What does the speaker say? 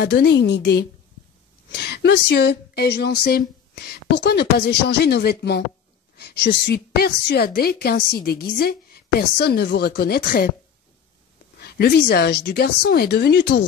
Donné une idée. Monsieur, ai-je lancé, pourquoi ne pas échanger nos vêtements? Je suis persuadé qu'ainsi déguisé, personne ne vous reconnaîtrait. Le visage du garçon est devenu tout